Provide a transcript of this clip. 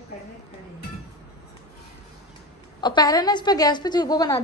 और पहले ना इस पे गैस पे वो बना।